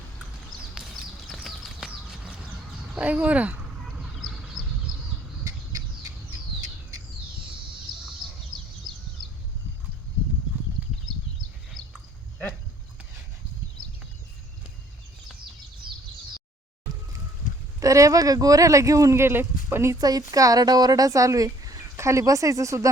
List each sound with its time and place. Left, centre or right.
1.3 s horse: centre
2.9 s speech: centre
3.8 s a sound: centre
7.9 s a sound: right
17.7 s speech: right
19.2 s speech: right
19.9 s speech: right